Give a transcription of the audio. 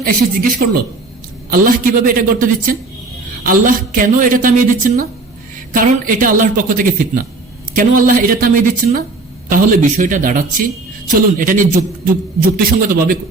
এসে জিজ্ঞেস করলো, আল্লাহ কিভাবে এটা করতে দিচ্ছেন? আল্লাহ কেন এটা থামিয়ে দিচ্ছেন না? কারণ এটা আল্লাহর পক্ষ থেকে ফিতনা। কেন আল্লাহ এটা থামিয়ে দিচ্ছেন না? তাহলে বিষয়টা দাঁড়াচ্ছি, চলুন এটা নিয়ে যুক্তিসঙ্গতভাবে।